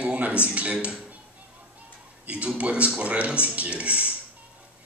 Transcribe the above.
Una bicicleta y tú puedes correrla si quieres.